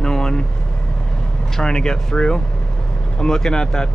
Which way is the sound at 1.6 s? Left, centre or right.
Centre.